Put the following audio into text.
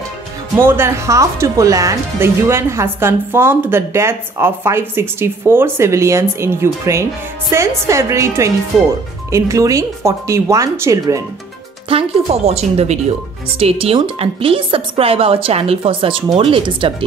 More than half to Poland, the UN has confirmed the deaths of 564 civilians in Ukraine since February 24, including 41 children. Thank you for watching the video. Stay tuned and please subscribe our channel for such more latest updates.